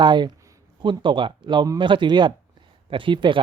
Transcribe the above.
หุ้นตกอ่ะ เราไม่ค่อยซีเรียสแต่ TFEX อ่ะ